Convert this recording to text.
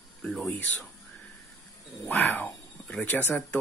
Lo hizo. ¡Wow! Rechaza